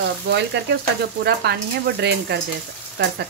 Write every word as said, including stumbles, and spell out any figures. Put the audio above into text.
Boil करके उसका जो पूरा पानी है वो ड्रेन कर दे कर सकते।